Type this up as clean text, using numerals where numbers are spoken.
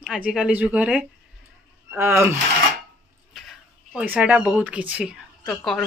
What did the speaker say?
ଆଜିକାଲି ଯୁଗରେ ପଇସାଟା ବହୁତ କିଛି। ତ।